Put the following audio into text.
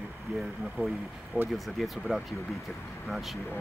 Je na koji odjel za djecu, brak i obitelj. Znači,